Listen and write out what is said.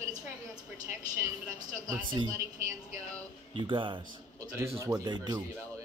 But it's for everyone's protection, but I'm still glad they're letting fans go. You guys, this is what they do.